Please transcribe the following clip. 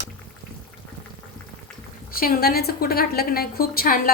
शेंगदाण्याचं कूट घातलं की नाही खूप छान.